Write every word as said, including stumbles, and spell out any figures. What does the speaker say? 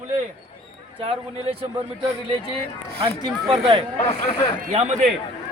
मुले चार गुणिले शंभर मीटर रिलेची अंतिम स्पर्धा आहे. यामध्ये.